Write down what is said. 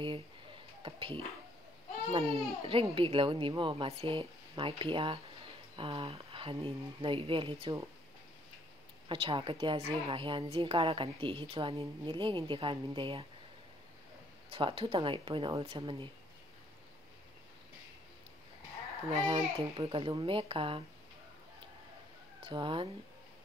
Ka phih hman reng bik lo ni maw, mahse hmai phih a han in hnawih vel hi chu a tha ka tia. Zingah hian zingkara kan tih hi chuanin nilengin tikhan min daih a, chhuah thut a ngaih pawhin a awlsam a ni. Tunah hian thingpui ka lum mek a, chuan.